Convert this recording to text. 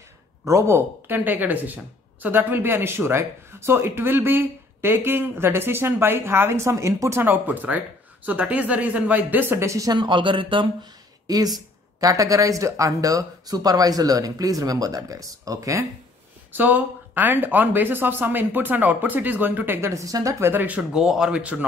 Robo can take a decision. So that will be an issue, right? So it will be taking the decision by having some inputs and outputs, right? So that is the reason why this decision algorithm is categorized under supervised learning. Please remember that, guys. Okay. So, and on basis of some inputs and outputs, it is going to take the decision that whether it should go or it should not.